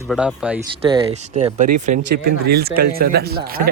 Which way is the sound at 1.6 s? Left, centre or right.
Right.